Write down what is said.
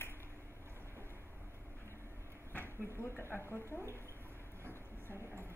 We put a cotton. Sorry.